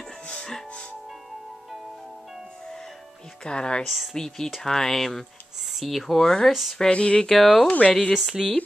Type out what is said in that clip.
We've got our Sleepytime seahorse ready to go, ready to sleep.